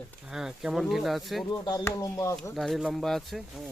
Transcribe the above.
হ্যাঁ, কেমন ঢিলা আছে? গরু দাঁড়িয়ে লম্বা আছে। দাড়ি লম্বা আছে।